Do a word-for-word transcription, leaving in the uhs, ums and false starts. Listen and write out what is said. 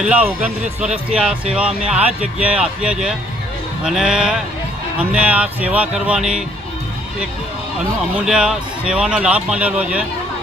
છેલ્લા ઓગણત્રીસ વર્ષથી આ સેવા અમે આ જ જગ્યાએ આપીએ છીએ અને અમને આ સેવા કરવાની એક અનુ- અમૂલ્ય સેવાનો લાભ મળેલો છે.